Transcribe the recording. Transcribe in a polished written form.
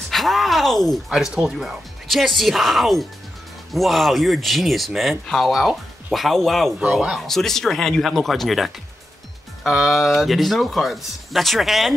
How? I just told you how. Jesse, how? Wow, you're a genius, man. How wow? How wow, bro. How wow. So this is your hand. You have no cards in your deck. No cards. That's your hand?